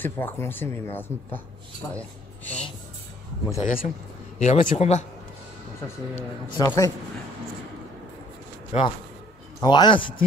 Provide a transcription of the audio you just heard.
C'est pour commencer, mais malheureusement pas. Rien. Motorisation. Et là-bas, c'est quoi bas? Ça, c'est l'entrée. Tu vois. On voit rien, c'est.